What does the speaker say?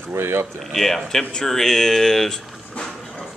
Way up there. Yeah, temperature is.